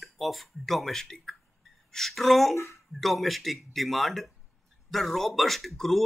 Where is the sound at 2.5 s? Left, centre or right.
Left.